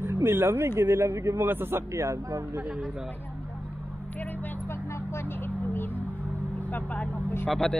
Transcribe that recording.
Nilamig, nilamig yung mga sasakyan. Pambihira. Pero pag nakuha ni Edwin, ipapaano ko siya. Papatay.